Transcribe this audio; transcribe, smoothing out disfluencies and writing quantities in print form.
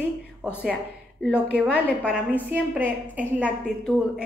O sea, lo que vale para mí siempre es la actitud.